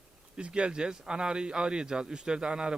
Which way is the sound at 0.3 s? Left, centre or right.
Right.